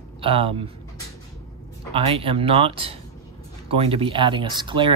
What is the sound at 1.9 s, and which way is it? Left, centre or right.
Speech, centre.